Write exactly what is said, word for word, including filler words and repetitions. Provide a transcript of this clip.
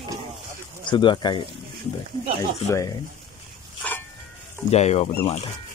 සුදු අක්කාගේ සුදු අයියා සුදු අයියා. ජය වේවා ඔබතුමාට.